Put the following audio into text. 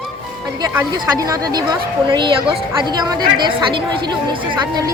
আজকে স্বাধীনতা দিবস 15ই আগস্ট। আজকে আমাদের দেশ স্বাধীন হয়েছিল 1947।